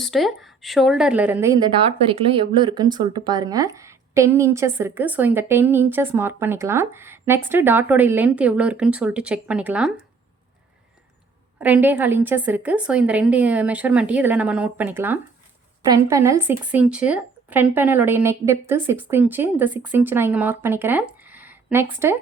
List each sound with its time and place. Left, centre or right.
0.0 s a woman's voice: centre
11.6 s a woman's voice: centre